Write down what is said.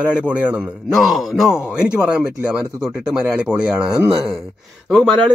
Malayali പൊളിയാണെന്ന്. No no, എനിക്ക് പറയാൻ പറ്റില്ല മനസ്സ് തൊട്ടിട്ട് മലയാളി പൊളിയാണ് എന്ന്. നമുക്ക് മലയാളി.